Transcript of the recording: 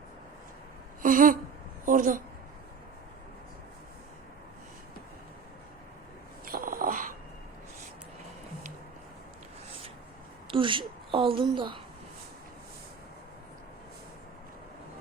Aha, orada. Ya. Dur, aldım da.